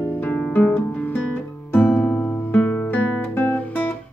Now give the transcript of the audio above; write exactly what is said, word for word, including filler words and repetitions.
(no speech)